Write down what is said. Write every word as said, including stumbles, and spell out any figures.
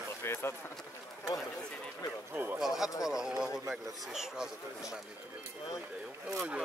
Részlet. Mi van? Hova? Hát valahova, ahol meg lesz, és haza tudunk menni. Tudod. Ide jó. Úgy.